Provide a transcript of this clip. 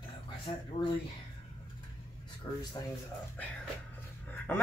Because that really screws things up. I'm